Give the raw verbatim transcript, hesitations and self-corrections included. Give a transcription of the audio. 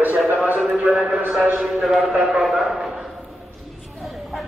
Siapkan masuk tujuan ke stasiun Jakarta Kota.